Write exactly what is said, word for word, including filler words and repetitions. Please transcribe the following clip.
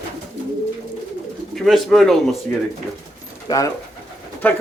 Kümes böyle olması gerekiyor. Yani takım.